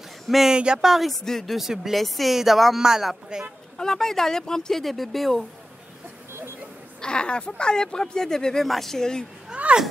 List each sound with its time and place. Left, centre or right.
0.5 s speech: centre
0.8 s speech: centre
3.7 s speech: centre
7.0 s speech: centre
9.5 s a sound: centre